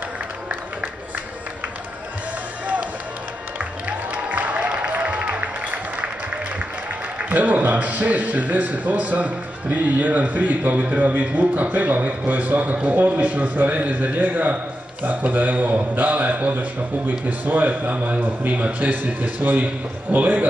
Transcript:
Evo ga, 6.68, 3.1.3, to bi trebao biti Luka Pevalek, to je svakako odlično ostvarenje za njega, tako da evo, dala je podrška publike svoje, tamo evo prima čestitke svojih kolega.